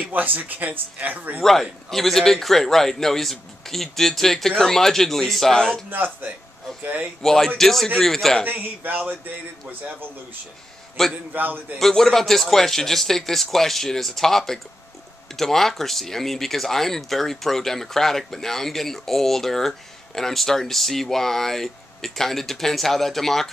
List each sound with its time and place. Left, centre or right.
0.1 s speech: right
1.4 s speech: centre
5.9 s speech: right
7.2 s speech: centre
8.5 s speech: right
11.0 s speech: centre
11.3 s speech: right
11.8 s speech: centre